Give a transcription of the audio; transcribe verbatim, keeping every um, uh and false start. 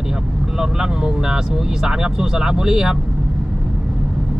นี่ครับเราลังมุ่งหน้าสู่อีสานครับสู่สระบุรีครับ